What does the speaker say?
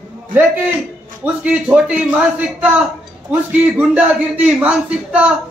लेकिन उसकी छोटी मानसिकता, उसकी गुंडागिर्दी मानसिकता।